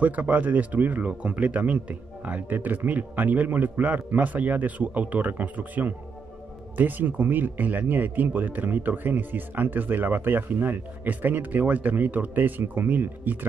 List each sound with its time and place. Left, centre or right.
0.0 s speech: right